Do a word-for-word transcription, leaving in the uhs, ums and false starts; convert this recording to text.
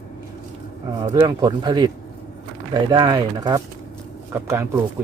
เอ่อเรื่องผลผลิต รายได้นะครับ กับการปลูกกุย